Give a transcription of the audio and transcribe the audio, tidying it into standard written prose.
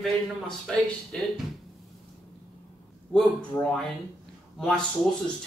Invading my space, dude. Well, Brian, my sources.